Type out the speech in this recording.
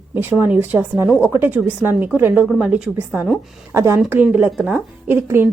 మిశ్రమాన్ని యూస్ చేస్తున్నాను. ఒకటే చూపిస్తున్నాను మీకు, రెండోది కూడా మళ్ళీ చూపిస్తాను. అది అన్క్లీన్డ్ లెక్కన, ఇది క్లీన్.